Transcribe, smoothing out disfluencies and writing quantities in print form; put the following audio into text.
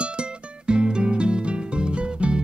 (no speech)